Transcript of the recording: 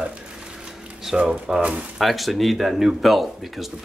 So I actually need that new belt because the